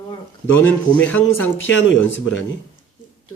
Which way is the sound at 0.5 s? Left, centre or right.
Centre.